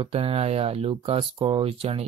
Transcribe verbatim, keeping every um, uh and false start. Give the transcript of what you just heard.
കരുത്തനായ ലൂക്കാസ് കോവാച്ചിച്ചാണ്.